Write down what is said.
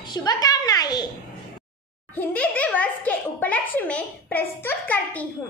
शुभकामनाएं। हिंदी दिवस के उपलक्ष्य में प्रस्तुत करती हूँ।